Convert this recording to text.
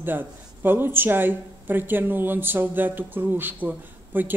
Получай, протянул он солдату кружку.